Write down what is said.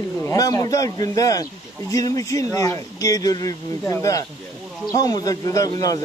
Mən burada gündə 22 ildir qeyd edirik bu gündə. Hamımıza gözəl günlər.